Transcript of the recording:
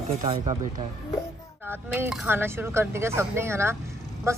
के ताए का बेटा है। रात में ही खाना शुरू कर दिया सबने, है ना। बस।